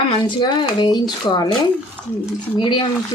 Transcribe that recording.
మంచిగా వేయించుకోవాలి. మీడియం.